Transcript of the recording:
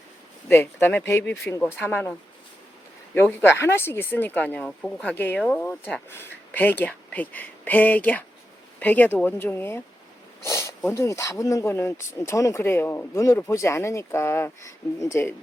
네, 그 다음에 베이비 핑거 4만원. 여기가 하나씩 있으니까요. 보고 가게요. 자, 백야, 백야도 원종이에요. 원종이 다 붙는 거는 저는 그래요. 눈으로 보지 않으니까 이제.